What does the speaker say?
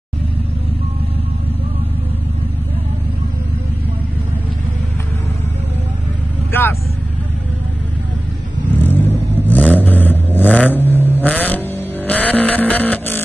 Gas.